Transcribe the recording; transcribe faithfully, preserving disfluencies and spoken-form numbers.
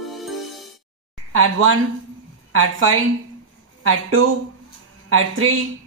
Add one, add five, add two, add three.